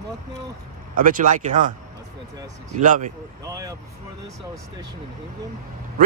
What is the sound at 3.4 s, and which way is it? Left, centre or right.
Speech, centre.